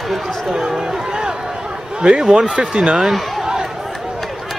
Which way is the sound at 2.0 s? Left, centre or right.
Right.